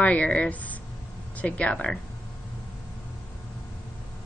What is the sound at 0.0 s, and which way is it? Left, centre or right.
A woman's voice, centre.